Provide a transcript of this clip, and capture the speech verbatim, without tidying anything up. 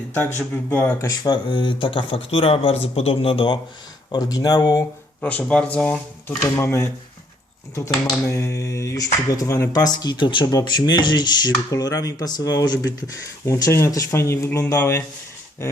Tak, żeby była jakaś fa- taka faktura bardzo podobna do oryginału. Proszę bardzo, tutaj mamy, tutaj mamy już przygotowane paski, to trzeba przymierzyć, żeby kolorami pasowało, żeby łączenia też fajnie wyglądały.